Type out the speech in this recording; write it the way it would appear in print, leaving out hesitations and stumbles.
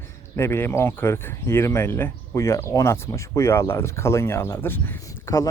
Ne bileyim 10-40, 20-50, bu 10-60 bu yağlardır, kalın yağlardır. Kalın.